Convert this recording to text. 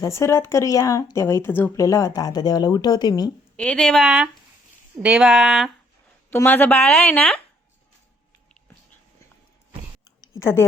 सुरुवात करूया. देवा इथं झोपलेला होता, आता देवाला उठवते मी. ए देवा, देवा, तू माझा बाळ आहे ना? इथं.